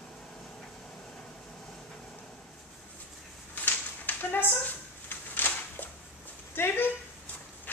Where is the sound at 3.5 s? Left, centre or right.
Left.